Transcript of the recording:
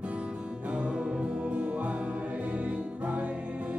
No, I ain't crying.